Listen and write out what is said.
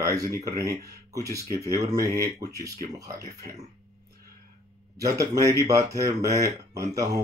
रायज़नी कर रहे हैं, कुछ इसके फेवर में हैं, कुछ इसके मुखालिफ हैं। जहाँ तक मेरी बात है, मैं मानता हूँ।